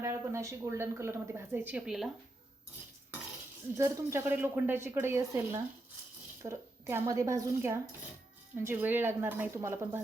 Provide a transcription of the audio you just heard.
डाळ पण अशी गोल्डन कलरमध्ये भाजायची आपल्याला. जर तुमच्याकडे लोखंडाची कढई असेल ना तर त्यामध्ये भाजून घ्या, म्हणजे वेळ लागणार नाही तुम्हाला पण.